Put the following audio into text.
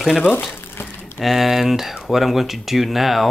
About. And what I'm going to do now